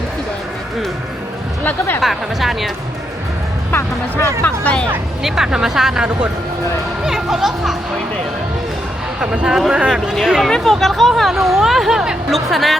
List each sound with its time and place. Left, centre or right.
2.0 s speech: centre
3.7 s speech: left
4.4 s speech: centre
5.2 s speech: centre
9.2 s speech: centre
10.5 s speech: centre